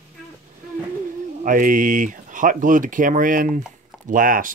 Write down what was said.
I hot glued the camera in last.